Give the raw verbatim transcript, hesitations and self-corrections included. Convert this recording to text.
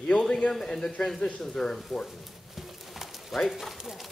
Yielding them and the transitions are important, right? Yeah.